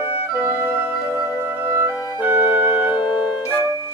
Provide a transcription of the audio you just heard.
(no speech)